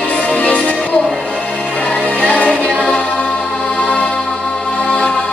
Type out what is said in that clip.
Есть порох, дай огня.